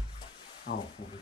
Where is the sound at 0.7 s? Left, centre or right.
Left.